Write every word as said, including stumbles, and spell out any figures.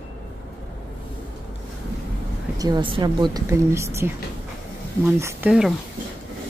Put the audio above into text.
Хотела с работы принести монстеру.